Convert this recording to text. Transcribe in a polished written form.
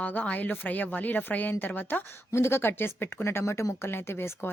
బాగా ఆయిల్లో ఫ్రై అవ్వాలి. ఇలా ఫ్రై అయిన తర్వాత ముందుగా కట్ చేసి పెట్టుకున్న టమాటో ముక్కలను అయితే వేసుకోవాలి.